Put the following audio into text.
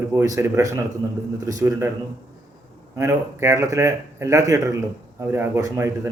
പോയി സെലിബ്രേഷൻ നടത്തുന്നുണ്ട്. ഇന്ന് തൃശ്ശൂരുണ്ടായിരുന്നു. അങ്ങനെ കേരളത്തിലെ എല്ലാ തിയേറ്ററുകളിലും അവർ ആഘോഷമായിട്ട് തന്നെ.